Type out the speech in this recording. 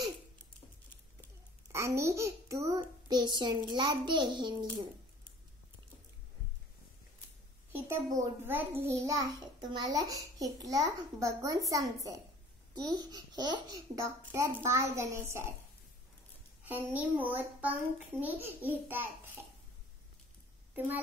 आणि तू पेशंटला दे हे नेऊन. इथं बोर्डवर लिहिलं आहे, तुम्हाला इथलं बघून समजेल की हे डॉक्टर बाल गणेश आहेत. ह्यांनी मोरपंखनी लिहितात आहे. तुम्हाला.